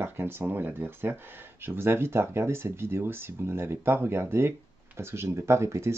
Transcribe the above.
L'arcane sans nom et l'adversaire. Je vous invite à regarder cette vidéo si vous ne l'avez pas regardée, parce que je ne vais pas répéter.